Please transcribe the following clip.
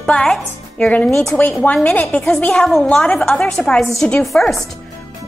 But you're gonna need to wait 1 minute because we have a lot of other surprises to do first.